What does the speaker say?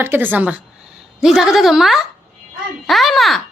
আটকেতেছে আমার। এই দেখো দেখো মা, এই মা।